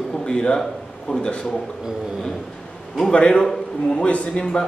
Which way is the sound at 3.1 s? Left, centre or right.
Left.